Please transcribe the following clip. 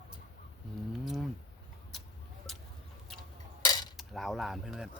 ร้าวลานเพื่อนๆ